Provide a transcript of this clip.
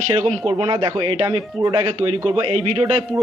সেরকম করবো না। দেখো এটা আমি পুরোটাকে তৈরি করব। এই ভিডিওটায় পুরো।